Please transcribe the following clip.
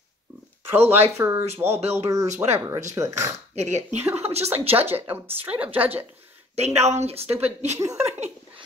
Pro-lifers, wall builders, whatever. I'd just be like, idiot. You know, I would just like judge it. I would straight up judge it. Ding dong, you stupid. You know what I mean?